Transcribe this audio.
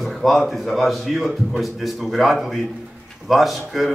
Zahvaliti za vaš život gdje ste ugradili vaš krv.